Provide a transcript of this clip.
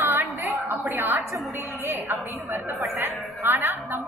ஆண்டு அப்படி ஆற்ற முடியலையே அப்படின்னு வருத்தப்பட்டேன். ஆனா நம்ம